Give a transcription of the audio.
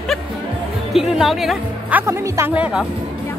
คิงดูน้องดินะอ้าวเขาไม่มีตังค์แลกเหรอ?